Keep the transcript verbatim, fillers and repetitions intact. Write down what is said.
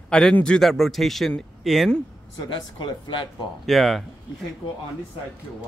I didn't do that rotation in. So that's called a flat ball. Yeah. You can go on this side too.